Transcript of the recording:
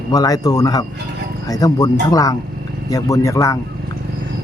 ว่าหลายตัวนะครับ ให้ทั้งบนทั้งล่าง อยากบนอยากล่าง